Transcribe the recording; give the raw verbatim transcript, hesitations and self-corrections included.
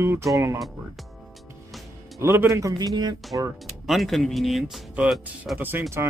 Droll and Lockbird. A little bit inconvenient or unconvenient, but at the same time,